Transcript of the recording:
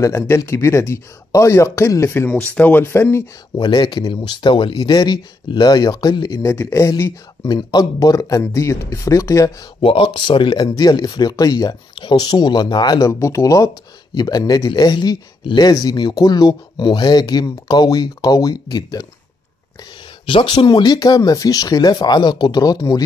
الأندية الكبيرة دي يقل في المستوى الفني، ولكن المستوى الإداري لا يقل. النادي الأهلي من أكبر أندية إفريقيا وأكثر الأندية الإفريقية حصولا على البطولات، يبقى النادي الأهلي لازم يكون له مهاجم قوي قوي جدا. جاكسون موليكا مفيش خلاف على قدرات موليكا.